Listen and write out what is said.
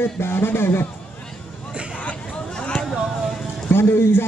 Đã bắt đầu rồi. Còn đội hình ra.